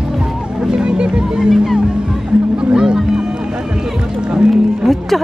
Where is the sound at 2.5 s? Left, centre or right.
Right.